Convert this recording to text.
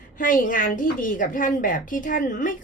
ให้งานที่ดีกับท่านแบบที่ท่านไม่